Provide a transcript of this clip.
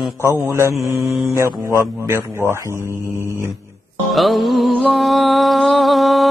قولا من رب رحيم. الله.